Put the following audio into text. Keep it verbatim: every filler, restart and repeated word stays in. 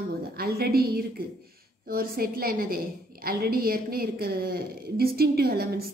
போதும். ஆல்ரெடி இருக்குது ஒரு செட்டில் என்னது ஆல்ரெடி ஏற்கனவே இருக்கிற டிஸ்டிங்டிவ் எலமெண்ட்ஸ்.